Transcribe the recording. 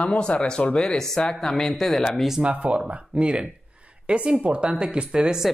Vamos a resolver exactamente de la misma forma. Miren, es importante que ustedes sepan.